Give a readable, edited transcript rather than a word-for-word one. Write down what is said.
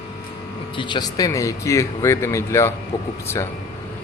Ті частини, які видимі для покупця.